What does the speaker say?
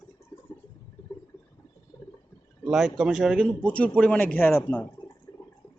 Like, comment, share. কিন্তু প্রচুর পরিমাণে ঘের আপনার।